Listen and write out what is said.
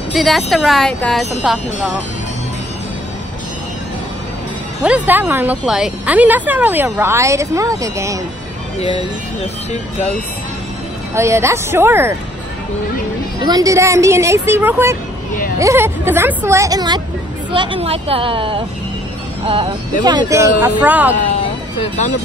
See, that's the ride, guys, I'm talking about. What does that line look like? I mean, that's not really a ride. It's more like a game. Yeah, you just shoot ghosts. Oh, yeah, that's short. You want to do that and be in AC real quick? Yeah. Because I'm sweating like a, I'm trying to think, a frog. To the Thunder.